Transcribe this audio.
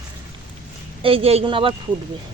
এই যে এইগুলো আবার ফুটবে।